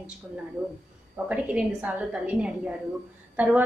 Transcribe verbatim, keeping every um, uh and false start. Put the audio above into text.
నిర్ణయించుకున్నాడు. ఒకటికి రెండుసార్లు తల్లిని అడిగాడు. తరువాత.